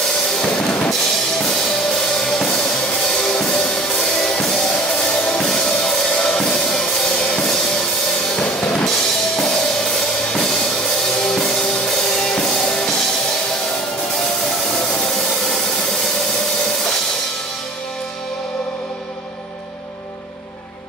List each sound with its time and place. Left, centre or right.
0.8 s drum kit: centre
4.9 s music: centre
8.3 s drum kit: centre
8.8 s drum kit: centre
11.8 s music: centre
15.2 s a sound: centre